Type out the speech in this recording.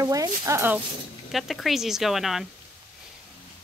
When? Uh-oh. Got the crazies going on.